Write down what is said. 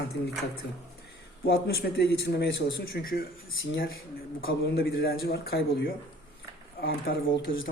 Santimlik taktığım. Bu 60 metreye geçirmemeye çalışın çünkü sinyal, bu kablonun da bir direnci var, kayboluyor. Amper voltajı tam.